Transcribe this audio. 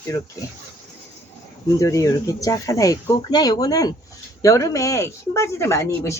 이렇게 곰돌이 이렇게 쫙 하나 있고, 그냥 요거는 여름에 흰 바지들 많이 입으시고.